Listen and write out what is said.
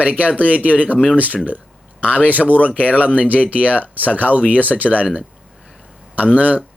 പെരയ്ക്കകത്ത് കയറ്റിയ ഒരു കമ്മ്യൂണിസ്റ്റ് ഉണ്ട്, ആവേശപൂർവ്വം കേരളം നെഞ്ചേറ്റിയ സഖാവ് VS Achuthanandan. അന്ന്